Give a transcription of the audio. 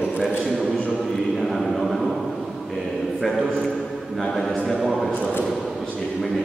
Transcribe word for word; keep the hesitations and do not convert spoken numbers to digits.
Πέρσι, νομίζω ότι είναι αναμενόμενο ε, φέτος να αγκαλιαστεί ακόμα περισσότερο η συγκεκριμένη.